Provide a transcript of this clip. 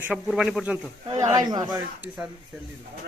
সব কুরবানি পর্যন্ত? 2.5 মাস।